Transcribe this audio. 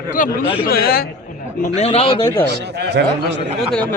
మేము రావద్దు అయితే.